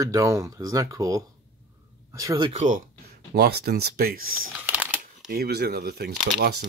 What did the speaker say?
Dome. Isn't that cool? That's really cool. Lost in Space. He was in other things, but Lost in